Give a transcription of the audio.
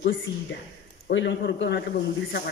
Ko SEDA o e leng gore ke yone o tla bo mo dirisa.